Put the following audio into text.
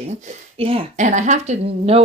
Yeah. And I have to know.